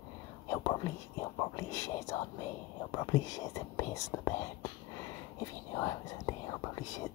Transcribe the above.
He'll probably shit on me. He'll probably shit and piss the bed. If he knew I was a deer, he'll probably shit.